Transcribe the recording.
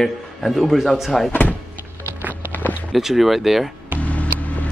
And the Uber is outside, literally right there.